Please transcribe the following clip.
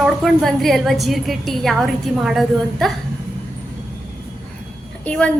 ನೋಡ್ಕೊಂಡು ಬಂದ್ರಿ ಅಲ್ವಾ ಜೀರಿಗೆ ಟೀ ಯಾವ ರೀತಿ ಮಾಡೋದು ಅಂತ. ಈ ಒಂದು.